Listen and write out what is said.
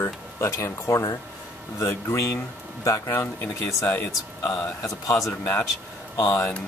Left-hand corner, the green background indicates that it has a positive match on.